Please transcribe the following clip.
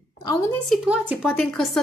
A unei situații, poate în căsătorie.